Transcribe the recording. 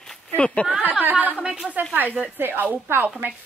Fala como é que você faz o pau, como é que